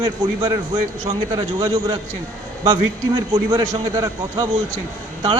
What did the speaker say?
পরিবারের হয়ে সঙ্গে তারা যোগাযোগ রাখছেন বা ভিকটিমের পরিবারের সঙ্গে তারা কথা বলছেন, তারা।